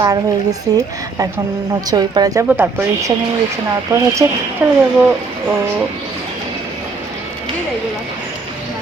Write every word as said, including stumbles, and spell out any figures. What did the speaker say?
পার হয়ে গেছি, এখন হচ্ছে ওই পাড়া যাব, তারপর রিক্সা নিয়ে, রিক্সা নেওয়ার পর হচ্ছে চলে যাবো। ও।